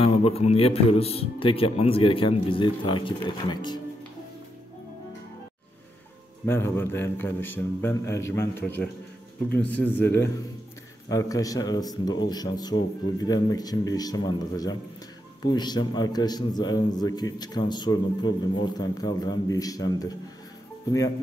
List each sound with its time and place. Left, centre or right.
0.0 s a man's voice: left
6.4 s a man's voice: centre